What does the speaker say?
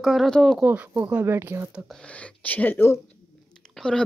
कर रहा था, कोका बैठ गया तक। चलो और।